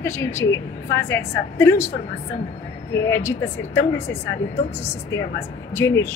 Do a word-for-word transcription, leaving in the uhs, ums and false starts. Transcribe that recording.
A gente faz essa transformação que é dita ser tão necessária em todos os sistemas de energia?